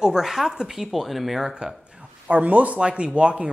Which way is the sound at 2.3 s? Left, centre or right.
Right.